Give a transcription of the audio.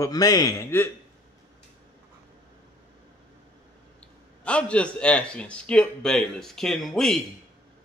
But man, I'm just asking Skip Bayless, can we